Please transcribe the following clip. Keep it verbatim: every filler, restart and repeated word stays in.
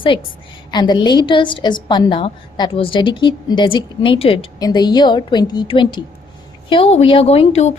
Six, and the latest is Panna that was dedicated designated in the year twenty twenty. Here we are going to